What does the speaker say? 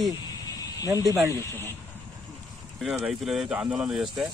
మేము డిమాండ్ చేస్తున్నాం. రైతులు ఏదైతే ఆందోళన చేస్తే.